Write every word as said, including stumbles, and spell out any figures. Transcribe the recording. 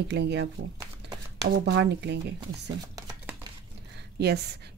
निकलेंगे अब वो, और वो बाहर निकलेंगे उससे। यस।